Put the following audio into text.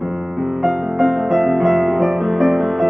(no speech)